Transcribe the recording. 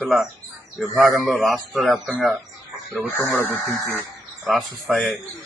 విభాగంలో రాష్ట్ర వ్యాప్తంగా ప్రభుత్వం కూడా గుర్తించి రాష్ట్ర స్థాయి.